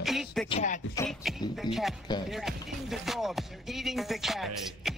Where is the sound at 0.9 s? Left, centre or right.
Centre.